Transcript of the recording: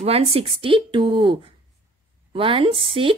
162. 1 6.